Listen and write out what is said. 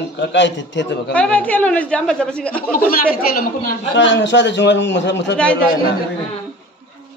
ꯀꯥꯏ ꯊꯦꯠꯇꯕ? ꯐꯔꯦ, ꯐꯔꯦ, ꯊꯦꯠꯂꯨꯅꯨ, ꯌꯥꯝ ꯐꯖꯕꯁꯤꯒ꯫ ꯃꯈꯨꯠ ꯃꯅꯥꯛꯁꯤ ꯊꯦꯠꯂꯣ, ꯃꯈꯨꯠ ꯃꯅꯥꯛꯁꯤ꯫ ꯁ꯭ꯋꯥꯏꯗ ꯁꯨꯝ ꯃꯊꯛ ꯌꯥꯏ, ꯌꯥꯏ, ꯊꯦꯠꯂꯣ꯫ ꯌꯥꯏ꯫